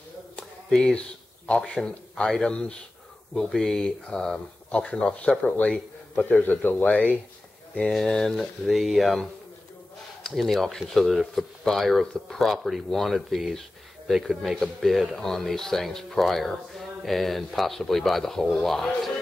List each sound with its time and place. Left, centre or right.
0.4 s a sound: centre
0.9 s speech: centre
7.7 s speech: centre